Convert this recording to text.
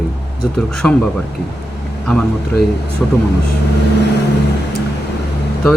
যতটুকু সম্ভব আর কি, আমার মতো এই ছোটো মানুষ। তবে।